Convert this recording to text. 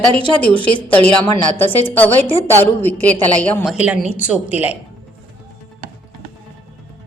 गटारीच्या दिवशीच तळीरामांना तसेच अवैध दारू विक्रेत्याला या महिलांनी चोप दिलाय.